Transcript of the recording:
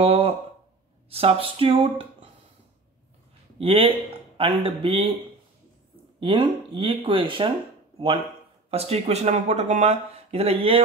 Substitute A and B in equation 1. First equation நம்ம போட்டிருக்கோமா? இதில் ஏ.